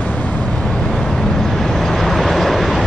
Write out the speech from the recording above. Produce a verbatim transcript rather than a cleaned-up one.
(no speech)